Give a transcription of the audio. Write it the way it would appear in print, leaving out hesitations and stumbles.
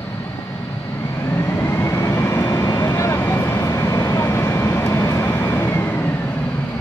(no speech)